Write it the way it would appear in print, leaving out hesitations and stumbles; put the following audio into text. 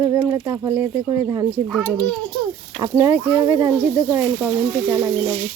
এভাবে আমরা তাফালিয়াতে করে ধান সিদ্ধ করি। আপনারা কীভাবে ধান সিদ্ধ করেন কমেন্টে জানাবেন অবশ্যই।